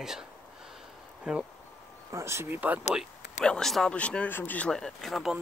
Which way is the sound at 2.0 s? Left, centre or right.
Right.